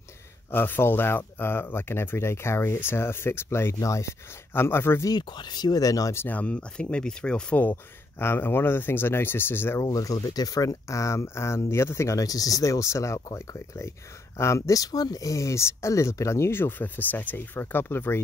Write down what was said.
Fold out like an everyday carry. It's a fixed blade knife. I've reviewed quite a few of their knives now, I think maybe 3 or 4. And one of the things I noticed is they're all a little bit different. And the other thing I noticed is they all sell out quite quickly. This one is a little bit unusual for Forsetti for a couple of reasons.